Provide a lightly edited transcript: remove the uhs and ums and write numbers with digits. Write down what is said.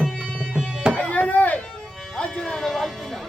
ஐயனே, ஆஞ்சநேயனை வாழ்த்துங்கள்.